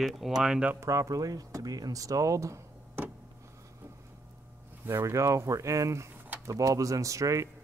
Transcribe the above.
Get lined up properly to be installed. There we go, we're in. The bulb is in straight.